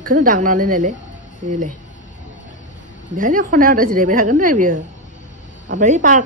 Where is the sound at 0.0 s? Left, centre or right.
Right.